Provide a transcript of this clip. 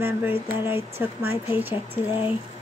Remember that I took my paycheck today.